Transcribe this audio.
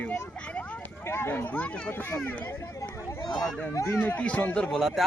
দেন ভিউটা কত সুন্দর। আবার দেন দিনে কি সুন্দর বলাতে।